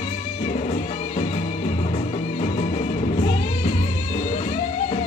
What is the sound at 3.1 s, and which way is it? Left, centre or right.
Music, left.